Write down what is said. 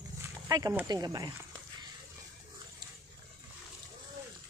Ay, kamuting gabay.